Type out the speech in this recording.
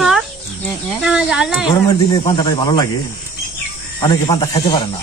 গরমের দিনে পান্তাটাই ভালো লাগে, অনেকে পান্তা খাইতে পারে না।